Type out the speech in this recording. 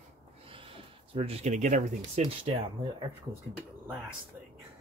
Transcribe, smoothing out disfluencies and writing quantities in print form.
So we're just going to get everything cinched down. The electricals can be the last thing.